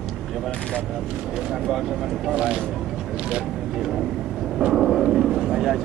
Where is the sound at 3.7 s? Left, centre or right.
Centre.